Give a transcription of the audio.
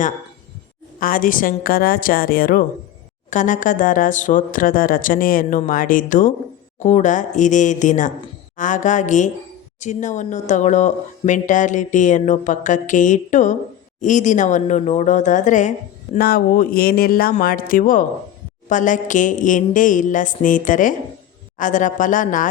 ಆದಿಶಂಕರಾಚಾರ್ಯರು ಕನಕಧಾರ ಸ್ತೋತ್ರದ ರಚನೆಯನ್ನು ಮಾಡಿದ್ದು ಕೂಡ ಇದೇ ದಿನ. ಹಾಗಾಗಿ ಚಿನ್ನವನ್ನು ತಗೊಳ್ಳೋ ಮೆಂಟಾಲಿಟಿಯನ್ನು ಪಕ್ಕಕ್ಕೆ ಇಟ್ಟು ಈ ದಿನವನ್ನು ನೋಡೋದಾದರೆ ನಾವು ಏನೆಲ್ಲ ಮಾಡ್ತೀವೋ ಫಲಕ್ಕೆ ಎಂಡೇ ಇಲ್ಲ ಸ್ನೇಹಿತರೆ. ಅದರ ಫಲ.